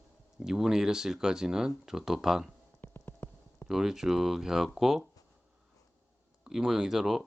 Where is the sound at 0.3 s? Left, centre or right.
Centre.